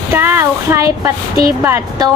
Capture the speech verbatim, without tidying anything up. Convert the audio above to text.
เก้า ใครปฏิบัติต